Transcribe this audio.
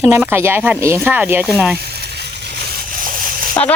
จักหน่อยมาขยายพันธุ์เอง คราวเดียวจักหน่อย บัก